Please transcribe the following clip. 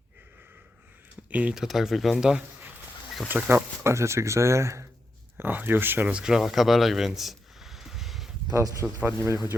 I to tak wygląda. Poczekam, aż się grzeje. O, już się rozgrzewa kabelek, więc teraz przez 2 dni będzie chodziło.